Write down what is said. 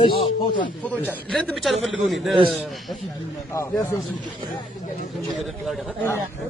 ፎቶ ብቻ ለእንትን ብቻ ነው ፈልገው እኔ።